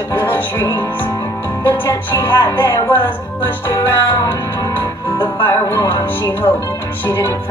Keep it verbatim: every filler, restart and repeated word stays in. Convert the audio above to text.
The trees. The tent she had there was pushed around. The fire warm, she hoped she didn't.